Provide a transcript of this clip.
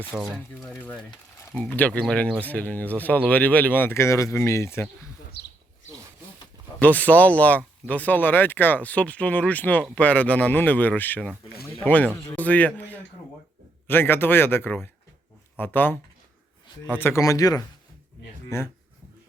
Сало. Thank you very, very. Дякую Мар'яні Васильівні за сало. Very very, вона таке не розуміється. До сала. До сала редька собственноручно передана, ну не вирощена. Поняв? Є. Женька, а твоя де кровать? А там? А це командира? Ні. Ні?